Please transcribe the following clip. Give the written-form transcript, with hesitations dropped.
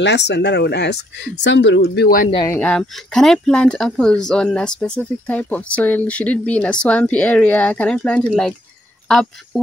Last one that I would ask, somebody would be wondering, can I plant apples on a specific type of soil? Should it be in a swampy area? Can I plant it like up?